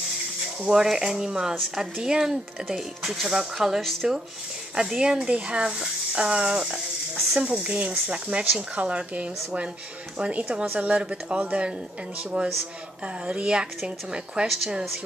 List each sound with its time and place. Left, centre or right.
0.6 s stir: centre
3.0 s speech: centre
4.0 s stir: centre
7.3 s speech: right
13.8 s stir: centre
14.5 s speech: centre